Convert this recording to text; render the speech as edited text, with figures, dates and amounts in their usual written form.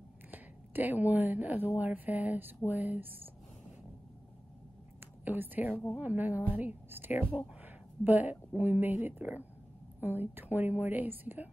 Day one of the water fast was terrible. I'm not gonna lie to you, it's terrible. But we made it through. Only 20 more days to go.